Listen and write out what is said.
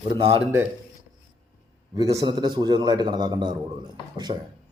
ഒരു നാടിന്റെ വികസനത്തിന്റെ സൂചകങ്ങളായിട്ട് കണക്കാക്കേണ്ട റോഡുകൾ. പക്ഷേ